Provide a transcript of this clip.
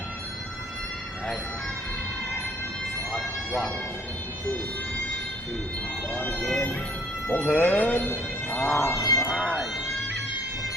Nice. Start. One, two, three, four again. มงเหิน Nice.